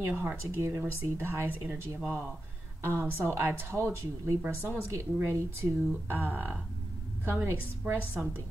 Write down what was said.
Your heart to give and receive the highest energy of all. So I told you, Libra, someone's getting ready to come and express something.